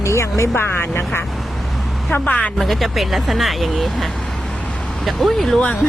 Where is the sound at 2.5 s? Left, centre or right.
Centre.